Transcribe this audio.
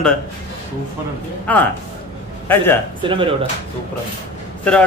ആണോ? കഴിച്ചാ? സ്ഥിരം വരും ഇവിടെ. സൂപ്പറാണ്. സ്ഥിരമായിട്ട്.